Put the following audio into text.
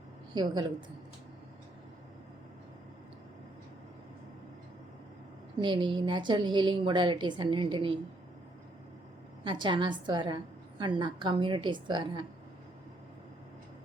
ఇవ్వగలుగుతుంది. నేను ఈ natural healing modalities అన్నింటినీ నా ఛానల్స్ ద్వారా అండ్ నా కమ్యూనిటీస్ ద్వారా.